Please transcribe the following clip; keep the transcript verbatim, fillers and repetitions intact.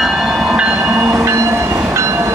(no speech)